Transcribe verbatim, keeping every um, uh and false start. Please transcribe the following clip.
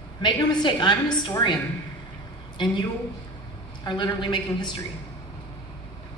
Make no mistake, I'm an historian, and you are literally making history.